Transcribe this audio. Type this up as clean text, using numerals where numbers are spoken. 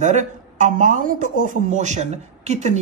Amount of motion कितनी।